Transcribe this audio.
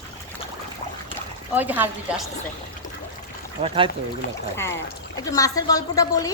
ওই যে হাঁস দুইটা আসতেছে। ওরা খায় তো, এগুলো খায়। হ্যাঁ, একটু মাছের গল্পটা বলি।